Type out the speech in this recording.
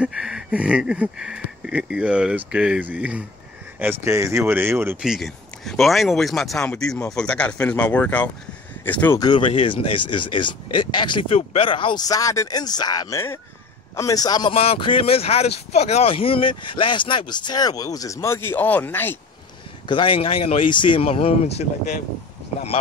Yo, that's crazy. That's crazy. He would have peeking. But I ain't gonna waste my time with these motherfuckers. I gotta finish my workout. It feels good right here. It actually feel better outside than inside, man. I'm inside my mom's crib, man. It's hot as fuck. It's all humid. Last night was terrible. It was just muggy all night. Cause I ain't got no AC in my room and shit like that. It's not my